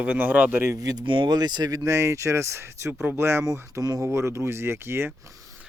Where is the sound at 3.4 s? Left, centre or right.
Right.